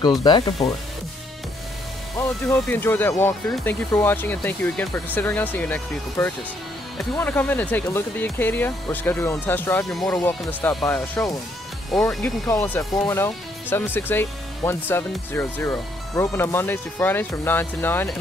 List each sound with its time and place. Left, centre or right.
0.2 s speech: centre
2.1 s speech: centre